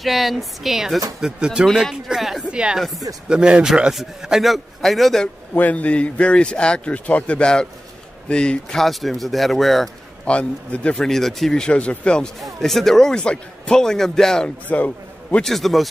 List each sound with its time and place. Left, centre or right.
0.0 s a man's voice: centre
2.0 s a sound: centre
2.5 s a man's voice: centre
5.5 s a man's voice: left
8.7 s a man's voice: centre
10.2 s a man's voice: centre
11.0 s a man's voice: centre
12.5 s a man's voice: centre
14.7 s a man's voice: left
15.4 s a man's voice: centre